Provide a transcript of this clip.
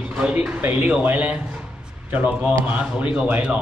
佢啲鼻呢個位咧，就落個馬肚呢個位落。